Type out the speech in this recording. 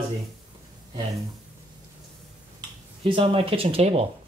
And he's on my kitchen table.